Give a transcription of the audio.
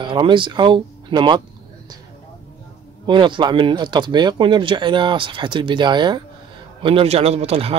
رمز أو نمط، ونطلع من التطبيق ونرجع إلى صفحة البداية ونرجع نضبط.